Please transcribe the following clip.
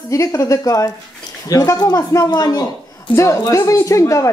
Директор ДК. На каком основании? Да вы ничего не давали.